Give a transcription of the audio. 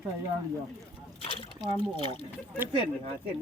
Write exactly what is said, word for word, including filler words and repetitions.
ใส่อย่างเดียว งานบ่ออก เส้นนี่หาเส้น